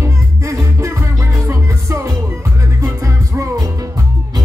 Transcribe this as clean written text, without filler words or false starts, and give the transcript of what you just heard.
It hit different when it's from the soul. Let the good times roll.